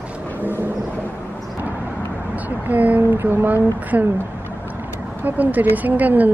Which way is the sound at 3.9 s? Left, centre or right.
Centre.